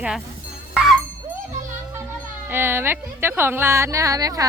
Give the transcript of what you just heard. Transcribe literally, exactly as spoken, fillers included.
ค่ะ เออแม่เจ้าของร้านนะคะแม่ค้า